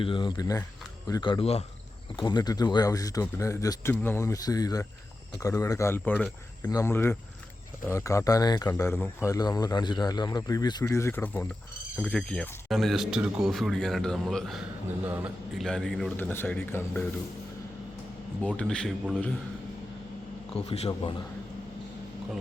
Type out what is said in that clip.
പിന്നെ ഒരു കടുവ കൊന്നിട്ടിട്ട് പോയ അവശിഷ്ടം, പിന്നെ ജസ്റ്റ് നമ്മൾ മിസ് ചെയ്ത കടുവയുടെ കാൽപ്പാട്, പിന്നെ നമ്മളൊരു കാട്ടാനയെ കണ്ടായിരുന്നു. അതിൽ നമ്മൾ കാണിച്ചിട്ട് അതിൽ നമ്മുടെ പ്രീവിയസ് വീഡിയോസിൽ കിടപ്പുണ്ട്, നിങ്ങൾക്ക് ചെക്ക് ചെയ്യാം. ഞാൻ ജസ്റ്റ് ഒരു കോഫി കുടിക്കാനായിട്ട് നമ്മൾ നിന്നാണ്. ഈ ലാൻഡിങ്ങിന്റെ കൂടെ തന്നെ സൈഡിൽ കണ്ട ഒരു ബോട്ടിന്റെ ഷേപ്പുള്ളൊരു കോഫി ഷോപ്പാണ്.